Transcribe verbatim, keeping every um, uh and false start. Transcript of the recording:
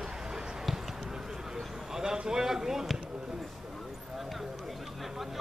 Adam, tvoja kľud.